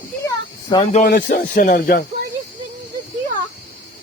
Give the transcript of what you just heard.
Sen de oynasan Şener gel. Polis beni tutuyor.